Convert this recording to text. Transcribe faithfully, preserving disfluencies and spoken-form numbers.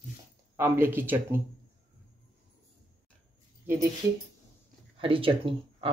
आंवले की चटनी। ये देखिए हरी चटनी।